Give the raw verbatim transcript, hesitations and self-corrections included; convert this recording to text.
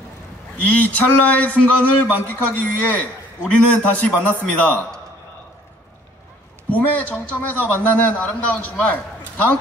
이 찰나의 순간을 만끽하기 위해 우리는 다시 만났습니다. 봄의 정점에서 만나는 아름다운 주말. 다음.